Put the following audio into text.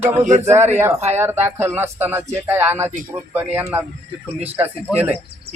की जर FIR दाखल नसताना जे काही अनधिकृतपणे यांना तिथून निष्कासित केलंय.